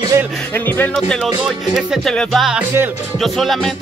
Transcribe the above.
Nivel, el nivel no te lo doy, ese te le da aquel. Yo solamente